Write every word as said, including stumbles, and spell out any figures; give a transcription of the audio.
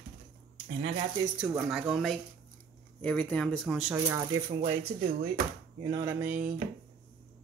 And I got this too. I'm not gonna make everything. I'm just gonna show y'all a different way to do it. You know what I mean?